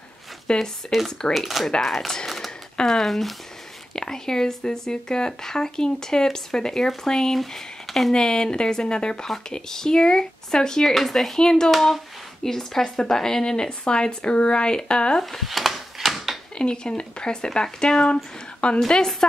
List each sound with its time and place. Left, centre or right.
0.5 s speech: left
0.9 s speech: centre
2.0 s speech: centre
2.2 s a sound: centre
2.8 s speech: centre
3.9 s speech: left
7.3 s speech: centre
8.1 s speech: left
9.5 s speech: left
11.0 s speech: centre
11.3 s speech: left
15.4 s a sound: centre
16.5 s a woman's voice: left